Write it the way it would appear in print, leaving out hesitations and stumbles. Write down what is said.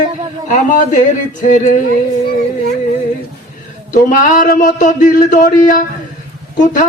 আমাদের ছেড়ে। তোমার মতো দিল দরিয়া কোথায়।